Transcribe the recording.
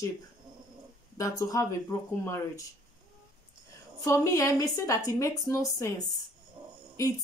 Than to have a broken marriage. For me, I may say that it makes no sense. It